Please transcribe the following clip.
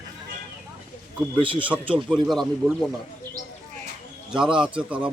খুব বেশি সচ্ছল পরিবার আমি বলবো না, যারা আছে তারা।